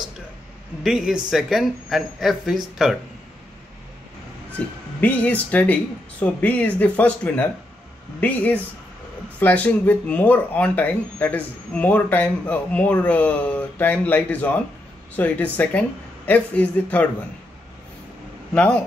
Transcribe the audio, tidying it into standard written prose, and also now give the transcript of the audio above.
D is second and F is third. See, B is steady, so B is the first winner. D is flashing with more on time, that is more time light is on, so it is second. F is the third one. Now